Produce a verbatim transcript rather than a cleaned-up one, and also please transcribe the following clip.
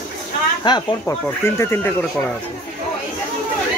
হ্যাঁ, পর পর পর তিনটে তিনটে করে করা আছে।